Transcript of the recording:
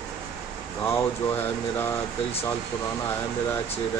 घाव जो है मेरा कई साल पुराना है। मेरा एक्सीडेंट।